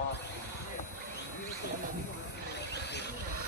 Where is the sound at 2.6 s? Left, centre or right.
Left.